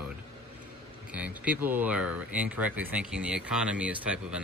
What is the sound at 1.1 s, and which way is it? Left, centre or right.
Speech, centre.